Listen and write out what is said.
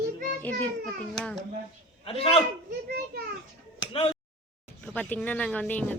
எப்படி இருக்கு பார்த்தீங்களா? இப்போ பார்த்தீங்கன்னா நாங்கள் வந்து எங்கள்